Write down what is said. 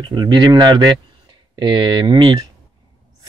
Birimlerde mil,